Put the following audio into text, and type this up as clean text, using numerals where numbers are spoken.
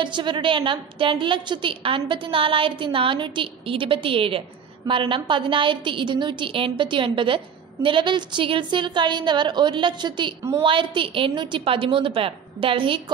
മരിച്ചവരുടെ എണ്ണം 2,54,427, മരണം 10,289. നിലവിൽ ചികിത്സയിൽ കഴിയുന്നവർ 1,03,813 പേർ. ഡൽഹി.